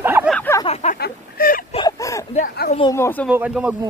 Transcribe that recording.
Hindi, ako mumo. Subukan ko magmumo.